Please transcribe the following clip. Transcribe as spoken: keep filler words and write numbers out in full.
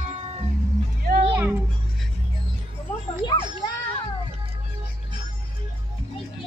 Yeah. Yeah.